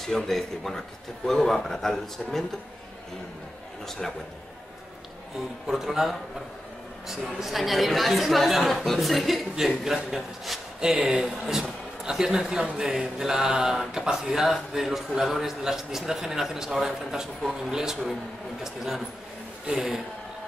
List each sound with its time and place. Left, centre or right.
0.0 s a man's voice: centre
3.8 s a man's voice: centre
5.7 s speech: centre
11.0 s speech: centre
11.2 s speech: centre